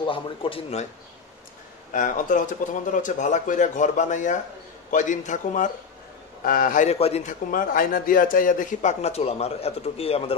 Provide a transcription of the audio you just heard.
আহামরি কঠিন নয়। অন্তরা হচ্ছে, প্রথম অন্তরা হচ্ছে ভালা কইরা ঘর বানাইয়া কয়দিন থাকুমার, হাইরে কয়দিন থাকুমার, আয়না দিয়া চাইয়া দেখি পাকনা চুল আমার। এতটুকুই আমাদের।